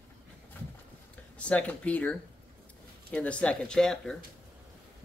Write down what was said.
2 Peter in the second chapter.